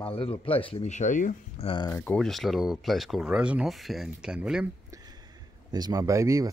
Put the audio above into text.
My little place, let me show you. A gorgeous little place called Rosenhof here in Clanwilliam. There's my baby with